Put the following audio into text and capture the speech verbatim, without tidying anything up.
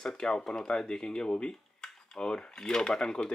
साथ क्या ओपन होता है देखेंगे वो भी। और ये बटन खोलते।